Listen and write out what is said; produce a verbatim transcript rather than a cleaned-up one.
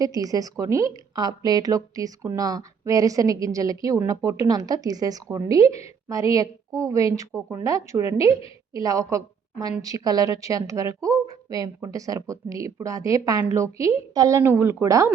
తీసేసుకొని ఆ ప్లేట్లోకి తీసుకున్న వేరుశనగ గింజలకి ఉన్న పొట్టునంతా తీసేసుకోండి. మరి ఎక్కువ వేయించుకోకుండా చూడండి, ఇలా ఒక మంచి కలర్ వచ్చేంత వరకు వేపుకుంటే సరిపోతుంది. ఇప్పుడు అదే ప్యాన్లోకి తెల్ల నువ్వులు కూడా.